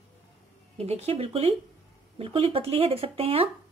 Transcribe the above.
ये देखिए बिल्कुल ही पतली है, देख सकते हैं आप।